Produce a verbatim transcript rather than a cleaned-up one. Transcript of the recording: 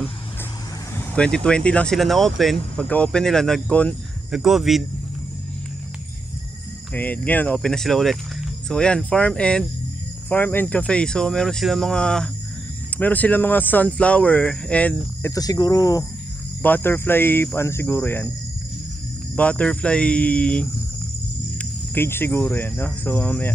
twenty twenty lang sila na open. Pagka-open nila, nag-con, nag-COVID. And ngayon open na sila ulit. So ayan, farm and farm and cafe. So meron sila mga meron sila mga sunflower and ito siguro butterfly, ano siguro yan? Butterfly cage siguro yan, no? So mamaya.